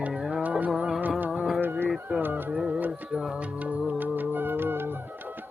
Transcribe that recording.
আমার ভিতরে সব।